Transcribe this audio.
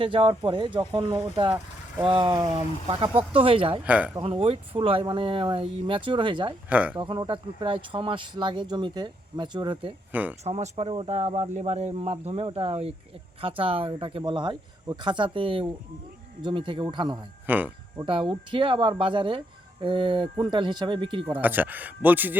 যাওয়ার পরে যখন ওটা পাকাপোক্ত হয়ে যায়, তখন ওয়েট ফুল হয়, মানে ম্যাচিওর হয়ে যায়। তখন ওটা প্রায় 6 মাস লাগে জমিতে ম্যাচিওর হতে। 6 মাস পরে ওটা আবার লেবারের মাধ্যমে ওটা ওই খাঁচা ওটাকে বলা হয়, ওই খাঁচাতে জমি থেকে উঠানো হয়। ওটা উঠিয়ে আবার বাজারে কুইন্টাল হিসাবে বিক্রি করা হয়। আচ্ছা, বলছি যে।